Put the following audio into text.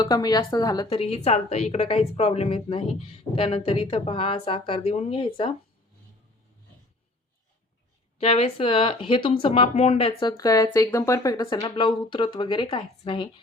कमी जास्त झालं तरीही चालतं, इकडं काहीच प्रॉब्लेम येत नाही. त्यानंतर इथं पहा असा आकार देऊन घ्यायचा. ज्यावेळेस हे तुमचं माप मोंड्याचं गळ्याचं एकदम परफेक्ट असेल ना, ब्लाऊज उतरत वगैरे काहीच नाही.